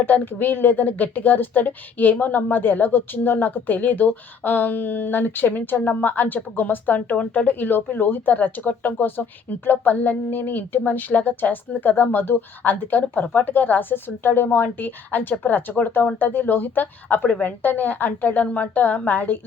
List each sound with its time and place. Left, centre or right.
0.0 s a woman's voice: left